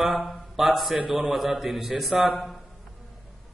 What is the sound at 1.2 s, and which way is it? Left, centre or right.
Speech, centre.